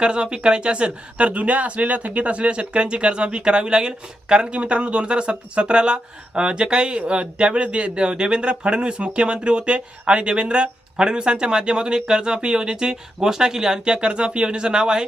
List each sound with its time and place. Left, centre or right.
0.0 s speech: right